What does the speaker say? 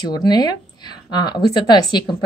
Черные. Высота всей композиции.